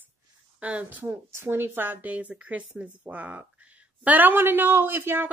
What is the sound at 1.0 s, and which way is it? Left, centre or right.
A woman's voice, right.